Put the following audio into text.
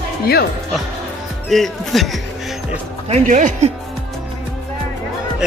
Yo. A, thank you है।